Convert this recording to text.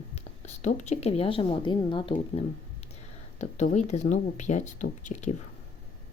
Стовпчики в'яжемо один над одним. Тобто вийде знову 5 стовпчиків.